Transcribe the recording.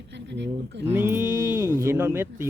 นี่เห็นนอนเม็ดสี